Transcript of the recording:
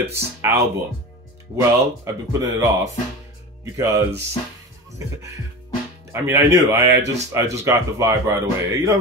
Album. Well, I've been putting it off because I mean, I knew. I just got the vibe right away. You know,